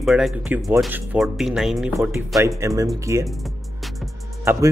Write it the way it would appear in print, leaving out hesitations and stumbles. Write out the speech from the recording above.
बड़ा है क्योंकि वॉच 49 नहीं 45 mm की है। आपको।